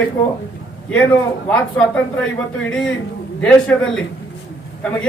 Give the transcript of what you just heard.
ಏನು ವಾಕ್ ಸ್ವಾತಂತ್ರ್ಯ ಇವತ್ತು ಇಡೀ ದೇಶದಲ್ಲಿ ತಮಗೆ.